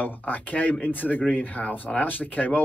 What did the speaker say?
I came into the greenhouse and I actually came